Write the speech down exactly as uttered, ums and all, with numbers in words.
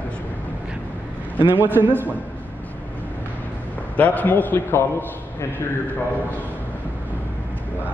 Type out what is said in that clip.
This way. And then what's in this one? That's mostly caudals, anterior caudals.